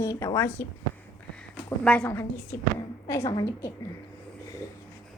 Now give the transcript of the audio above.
แบบว่าคลิป Goodbye 2020 นะไอ้2021นะ